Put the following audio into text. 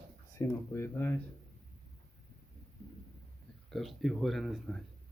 Сіно поїдають. Як то кажуть, і горя не знають.